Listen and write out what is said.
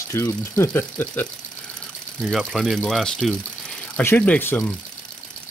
Tube. You got plenty of glass tube. I should make some.